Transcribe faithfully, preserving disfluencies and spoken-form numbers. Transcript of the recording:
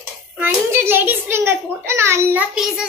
அஞ்சு ladies finger போட்டு நல்லா பீசஸ்.